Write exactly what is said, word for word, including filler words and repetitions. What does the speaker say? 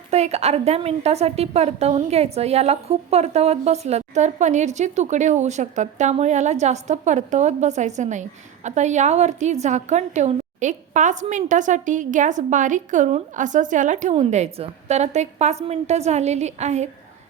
तर एक अर्ध्या मिनिटासाठी परतवून घ्यायचं. याला खूप परतवत बसलं तर पनीरचे तुकडे होऊ शकतात, त्यामुळे याला जास्त परतवत बसायचं नाही. आता यावरती झाकण ठेवून एक पाच मिनिटासाठी गॅस बारीक करून असंच याला ठेवून द्यायचं. तर आता एक पाच मिनिटं झालेली आहेत.